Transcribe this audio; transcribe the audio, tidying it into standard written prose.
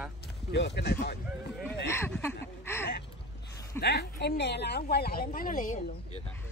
Chưa, cái này thôi. Nè. Em nè là ông quay lại em thấy nó liền.